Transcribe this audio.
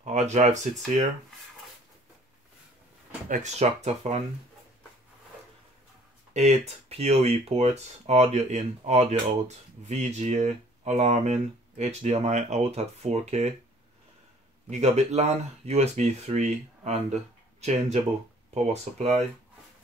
Hard drive sits here. Extractor fan. 8 PoE ports, audio in, audio out, VGA, alarming, HDMI out at 4K, gigabit LAN, USB 3 and changeable power supply.